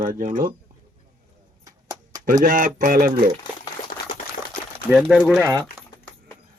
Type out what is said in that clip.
రాజ్యంలో ప్రజాపాలనలో మీ అందరు కూడా.